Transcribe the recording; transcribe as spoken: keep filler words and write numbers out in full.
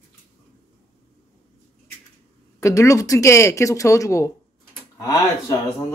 그 눌러붙은 게 계속 저어주고. 아, 진짜 알아서 한다.